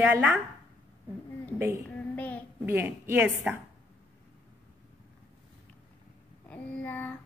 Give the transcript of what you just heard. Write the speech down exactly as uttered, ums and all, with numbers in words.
A la B. B. Bien, ¿y esta? La.